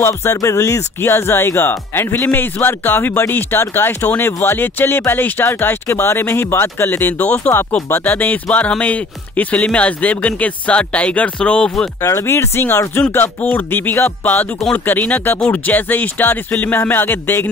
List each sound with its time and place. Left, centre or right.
0.3 s a man's voice: left; by 11.7 s centre
12.0 s a man's voice: left